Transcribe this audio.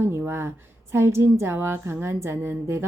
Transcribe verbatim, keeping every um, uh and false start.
살진 자와 강한 자는 내가.